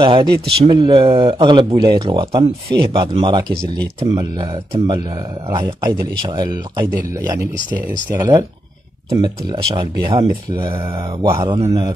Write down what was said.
هذه تشمل أغلب ولايات الوطن. فيه بعض المراكز اللي تم راهي قيد الأشغال، قيد يعني الاستغلال، تمت الأشغال بها، مثل وهران.